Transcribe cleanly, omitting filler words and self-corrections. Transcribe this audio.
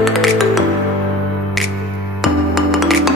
(no speech)